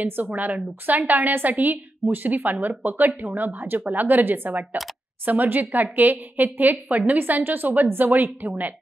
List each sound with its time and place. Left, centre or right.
0.0 s a woman's voice: right